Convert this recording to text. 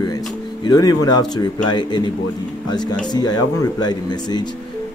You don't even have to reply anybody. As you can see, I haven't replied the message.